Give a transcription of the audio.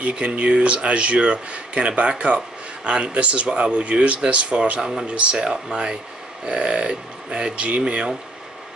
You can use as your kind of backup, and this is what I will use this for. So I'm going to just set up my Gmail.